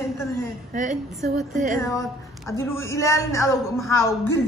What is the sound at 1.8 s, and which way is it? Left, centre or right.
Speech, centre.